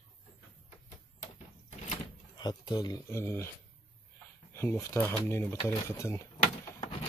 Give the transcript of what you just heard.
حتى المفتاح عاملينه بطريقة.